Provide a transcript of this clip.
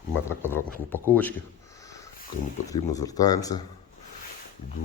Метра квадратних в упаковочці. Кому потрібно, звертаємося.